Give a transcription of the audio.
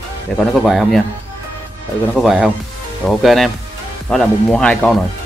Để coi nó có về không nha. Thử coi nó có về không. Rồi ok anh em. Đó là một mua hai con rồi.